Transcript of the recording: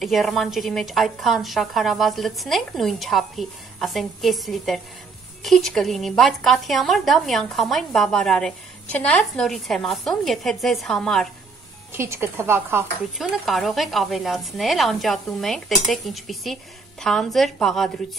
եռման ջրի մեջ այդքան շաքարավազ լցնենք նույն չափի, ասենք կես լիտր, քիչ կլինի, բայց կաթի համար դա միանգամայն բավարար է։ Չնայած նորից եմ ասում, եթե ձեզ համար քիչ կթվա քաղցրությունը, կարող եք ավելացնել, անջատում ենք, տեսեք ինչպիսի թանձր բաղադրություն։